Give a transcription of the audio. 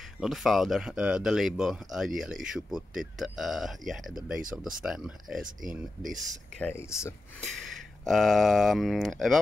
Not the fodder, the label, ideally you should put it yeah, at the base of the stem, as in this case. About